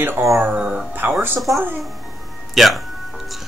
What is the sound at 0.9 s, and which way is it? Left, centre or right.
Speech, right.